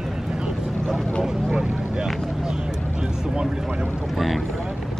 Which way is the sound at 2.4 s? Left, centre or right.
Right.